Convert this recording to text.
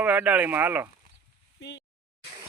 હવે અડાળીમાં હાલો.